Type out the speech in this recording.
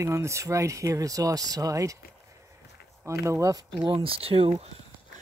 On this right here is our side. On the left belongs to